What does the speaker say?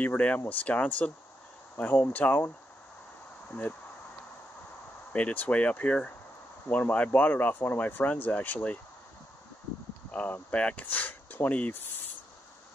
Beaver Dam, Wisconsin, my hometown, and it made its way up here. I bought it off one of my friends actually, back 20.